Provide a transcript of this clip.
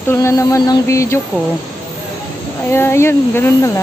Tul na naman ang video ko. Kaya yun, ganun na lang.